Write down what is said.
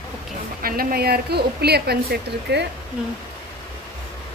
Okay. Annamayya இருக்குது, Oppiliappan set இருக்குது.